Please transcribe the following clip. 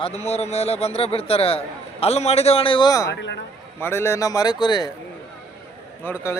13 ಮೇಲೆ ಬಂದರೆ ಬಿಡ್ತಾರೆ. ಅಲ್ಲಿ ಮಾಡಿದೇವಣ್ಣ ಇವು? ಮಾಡಿಲ್ಲ, ಇನ್ನ ಮರಿ ಕುರಿ ನೋಡ್ಕೊಳ್ಳಿ.